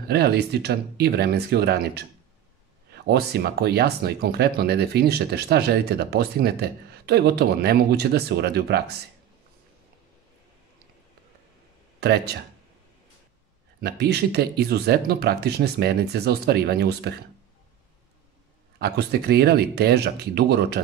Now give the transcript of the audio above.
Realističan i vremenski ograničen. Osim ako jasno i konkretno ne definišete šta želite da postignete, to je gotovo nemoguće da se uradi u praksi. Treća. Napišite izuzetno praktične smernice za ostvarivanje uspeha. Ako ste kreirali težak i dugoročan